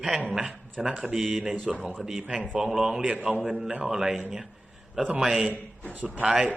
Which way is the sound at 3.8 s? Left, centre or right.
Centre.